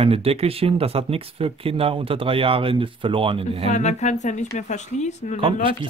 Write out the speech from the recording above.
Deckelchen, das hat nichts für Kinder unter 3 Jahre verloren in den Händen. Man kann es ja nicht mehr verschließen und Komm, dann läuft.